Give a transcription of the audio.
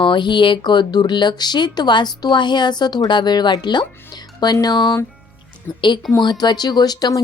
ही एक दुर्लक्षित वास्तू आहे असं थोडा वेळ वाटलं, पण एक महत्त्वाची गोष्ट म्हणजे.